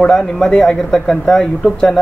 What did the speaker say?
ಕೂಡ ನಿಮ್ಮದೇ ಆಗಿರ್ತಕ್ಕಂಥ ಯೂಟ್ಯೂಬ್ ಚಾನಲ್.